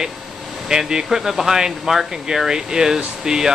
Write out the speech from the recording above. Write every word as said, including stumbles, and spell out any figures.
And the equipment behind Mark and Gary is the uh,